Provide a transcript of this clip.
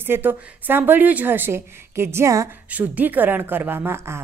તો સાંભળ્યું જ હશે કે જ્યાં શુદ્ધિકરણ કરવામાં આવે.